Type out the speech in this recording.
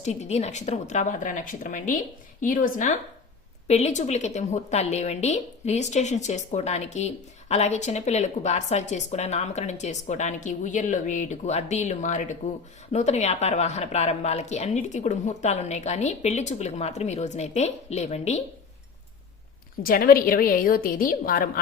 తిథి నక్షత్రం ఉత్తరాభాద్ర నక్షత్రం అండి. ఈ రోజున పెళ్లి చూపులకైతే ముహూర్తాలు లేవండి. రిజిస్ట్రేషన్ చేసుకోవడానికి, అలాగే చిన్నపిల్లలకు బార్సాలు చేసుకోవడానికి, నామకరణం చేసుకోవడానికి, ఉయ్యల్లో వేయుటకు, అద్దె ఇల్లు మారుటకు, నూతన వ్యాపార వాహన ప్రారంభాలకి అన్నిటికీ కూడా ముహూర్తాలు ఉన్నాయి. కానీ పెళ్లి చూపులకు మాత్రం ఈ రోజునైతే లేవండి. జనవరి 25వ తేదీ వారం.